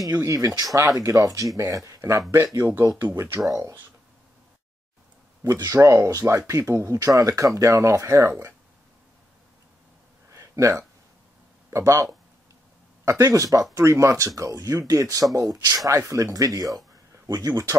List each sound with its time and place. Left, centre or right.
0.0 s speech: right
5.5 s speech: right
10.3 s a sound: right
11.7 s speech: right
17.3 s speech: right